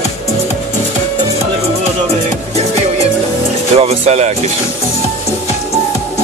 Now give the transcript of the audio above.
Ale by było dobre, jakby ją jebnął. Chyba wesele jakieś.